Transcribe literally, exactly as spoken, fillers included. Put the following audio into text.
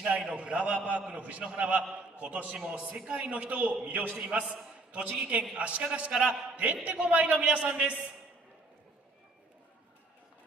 内のフラワーパークの藤の花は今年も世界の人を魅了しています。栃木県足利市からてんてこまいの皆さんです。